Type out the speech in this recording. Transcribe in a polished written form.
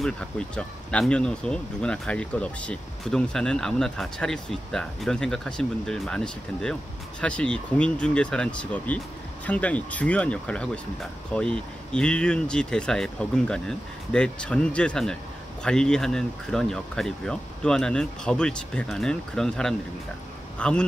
받고 있죠. 남녀노소 누구나 가릴 것 없이 부동산은 아무나 다 차릴 수 있다, 이런 생각하신 분들 많으실 텐데요. 사실 이 공인중개사란 직업이 상당히 중요한 역할을 하고 있습니다. 거의 일륜지 대사에 버금가는 내 전재산을 관리하는 그런 역할이고요. 또 하나는 법을 집행하는 그런 사람들입니다. 아무나